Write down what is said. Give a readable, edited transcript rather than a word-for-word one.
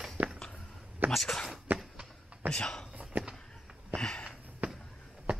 マジか。よいしょ。